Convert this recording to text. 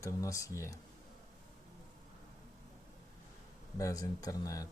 У нас є. Без інтернету.